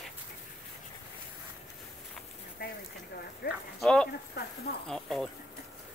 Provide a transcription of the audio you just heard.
Now Bailey's going to go after it, and she's going to bust them all. Uh-oh.